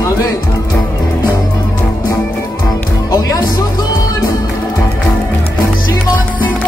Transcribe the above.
אמן. אוריאן שוקרון! שמעון.